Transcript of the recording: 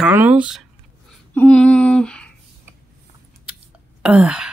McDonald's?